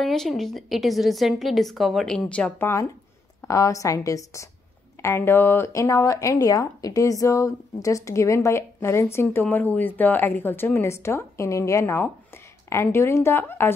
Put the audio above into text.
It is recently discovered in Japan scientists. And in our India, it is just given by Narendra Singh Tomar, who is the agriculture minister in India now. And during the